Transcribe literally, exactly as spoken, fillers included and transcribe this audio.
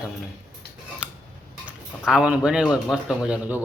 તમને. ખાવાનું બનાવ્યું હોય મસ્ત મજાનું જો.